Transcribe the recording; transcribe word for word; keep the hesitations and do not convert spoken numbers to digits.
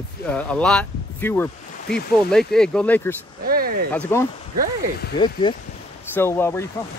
Uh, a lot fewer people. Lake, hey, go Lakers. Hey. How's it going? Great. Good, good. So uh, where are you from?